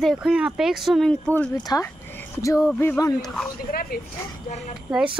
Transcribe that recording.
देखो यहाँ पे एक स्विमिंग पूल भी था जो भी बंद था। गाइस।